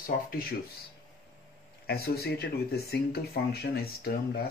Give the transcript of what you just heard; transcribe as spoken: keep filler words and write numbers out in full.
Soft tissues associated with a single function is termed as.